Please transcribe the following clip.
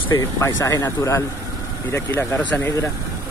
Este paisaje natural, mira aquí la garza negra.